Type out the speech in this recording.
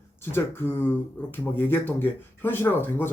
진짜 그렇게 막 얘기했던 게 현실화가 된 거잖아요.